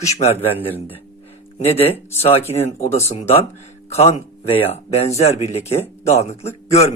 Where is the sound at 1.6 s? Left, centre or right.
Left.